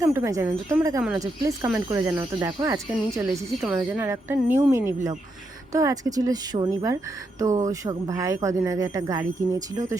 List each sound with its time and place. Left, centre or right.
0.0 s speech: centre